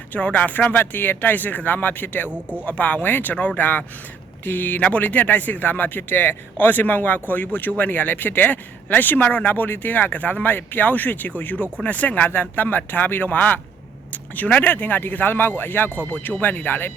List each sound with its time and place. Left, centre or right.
0.1 s a man's voice: left